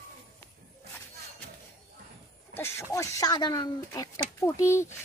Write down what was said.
অসাধারণ একটা পুঁটি।